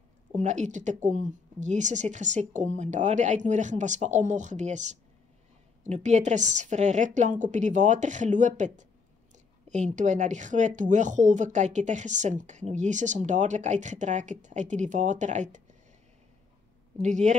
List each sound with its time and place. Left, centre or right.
0.4 s speech: right
17.0 s speech: right